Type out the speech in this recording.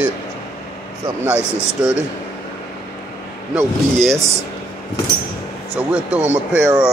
Something nice and sturdy. No BS. So we'll throw them a pair